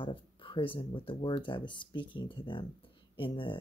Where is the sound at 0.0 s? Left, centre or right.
Left.